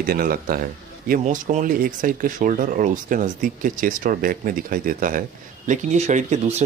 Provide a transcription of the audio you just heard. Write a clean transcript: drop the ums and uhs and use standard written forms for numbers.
देने लगता है। ये मोस्ट कॉमनली एक साइड के शोल्डर और उसके नज़दीक के चेस्ट और बैक में दिखाई देता है, लेकिन ये शरीर के दूसरे